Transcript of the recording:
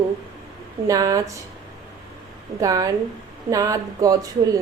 নাচ গান, নাত গজল।